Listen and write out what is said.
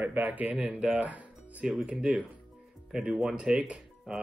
Right back in and see what we can do. Gonna do one take.